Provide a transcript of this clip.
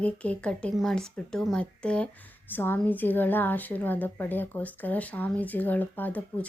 Cake cutting ಮಾಡಿಸ್ಬಿಟ್ಟು ಮತ್ತೆ ಸ್ವಾಮೀಜಿಗಳ ಆಶೀರ್ವಾದ ಪಡೆಯೋಕ್ಕೋಸ್ಕರ ಸ್ವಾಮೀಜಿಗಳ ಪಾದ ಪೂಜೆ.